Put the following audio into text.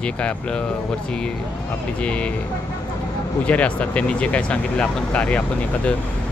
जे काय आपलं वरची आपले जे पुजारी असतात त्यांनी जे काय सांगितलं आपण कार्य आपण एखादं.